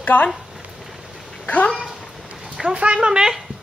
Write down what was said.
Gone. Come. Come find Mummy.